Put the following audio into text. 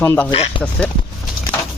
সন্ধ্যা হয়ে আসতেছে।